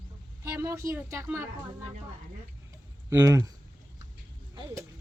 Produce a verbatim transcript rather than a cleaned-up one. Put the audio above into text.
แถมเฮาขี่รถจักรมาก่อนเราก็ อืม